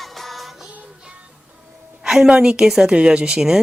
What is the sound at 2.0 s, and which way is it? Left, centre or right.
A woman's voice, centre.